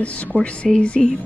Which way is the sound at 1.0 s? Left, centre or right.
Centre.